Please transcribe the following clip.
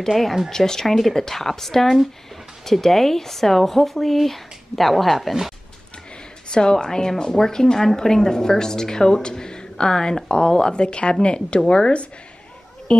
Day. I'm just trying to get the tops done today, so hopefully that will happen. So I am working on putting the first coat on all of the cabinet doors.